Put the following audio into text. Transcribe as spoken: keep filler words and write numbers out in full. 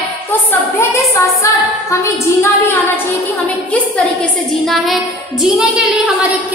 तो सभ्य के साथ साथ हमें जीना भी आना चाहिए कि हमें किस तरीके से जीना है, जीने के लिए हमारी।